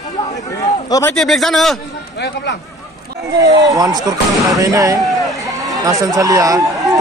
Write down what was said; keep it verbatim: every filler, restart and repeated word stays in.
ओ भाइटे bag जानो। वान स्कर खालामलायबाय नै नासनसालिया।